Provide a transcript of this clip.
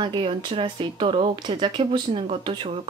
연출할 수 있도록 제작해보시는 것도 좋을